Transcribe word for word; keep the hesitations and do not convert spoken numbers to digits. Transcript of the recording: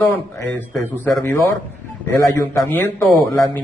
Este, su servidor, el ayuntamiento, la administración.